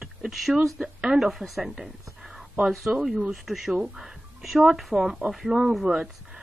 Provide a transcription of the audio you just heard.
It shows the end of a sentence. Also used to show short form of long words.